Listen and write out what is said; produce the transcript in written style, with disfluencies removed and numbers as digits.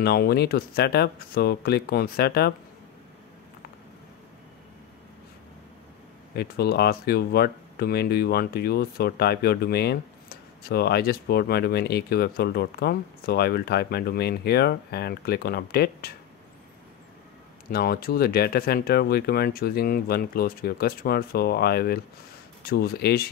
Now we need to set up, so click on setup. It will ask you what domain do you want to use, so type your domain. So I just bought my domain aqwebsol.com, so I will type my domain here and click on update. Now choose a data center. We recommend choosing one close to your customer, so I will choose Asia.